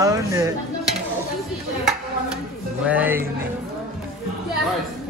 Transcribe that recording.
አሁን ወይኔ።